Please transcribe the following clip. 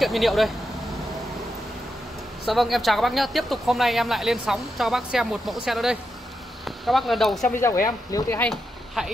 Kiệm nhiên liệu đây. Dạ vâng, em chào các bác nhé. Tiếp tục hôm nay em lại lên sóng cho các bác xem một mẫu xe ở đây. Các bác lần đầu xem video của em, nếu thấy hay hãy.